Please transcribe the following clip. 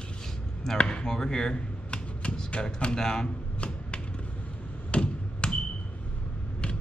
Now we're gonna come over here. Just gotta come down.